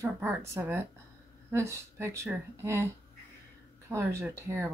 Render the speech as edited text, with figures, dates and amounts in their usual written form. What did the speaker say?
For parts of it. This picture, colors are terrible.